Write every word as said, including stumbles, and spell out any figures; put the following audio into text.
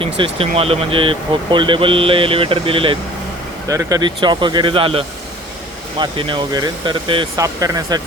सिस्टीमवालं म्हणजे फो foldable elevator दिलेले आहेत. तर कधी चॉक वगैरे झालं मातीने वगैरे, तर ते साफ करण्यासाठी.